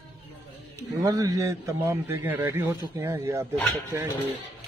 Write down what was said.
ये तमाम देगें रेडी हो चुकी हैं, ये आप देख सकते हैं। ये।